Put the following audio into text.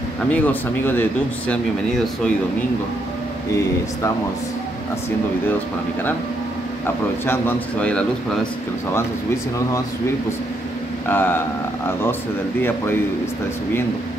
Amigos de YouTube, sean bienvenidos. Hoy domingo y estamos haciendo videos para mi canal, aprovechando antes que se vaya la luz para ver si que los avanzo a subir. Si no los avanzo a subir, pues a 12 del día por ahí estaré subiendo.